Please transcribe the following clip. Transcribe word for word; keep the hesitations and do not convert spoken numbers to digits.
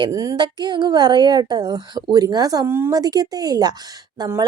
എന്തൊക്കെയോ അങ്ങ് പറയുക കേട്ടോ. ഒരുങ്ങാൻ സമ്മതിക്കത്തേ ഇല്ല നമ്മളെ.